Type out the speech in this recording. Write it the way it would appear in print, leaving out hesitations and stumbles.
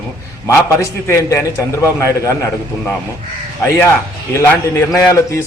మా పరిస్థితి ఏంటి అని చంద్రబాబు నాయుడు గారిని అడుగుతున్నాము. అయ్యా, ఇలాంటి నిర్ణయాలు.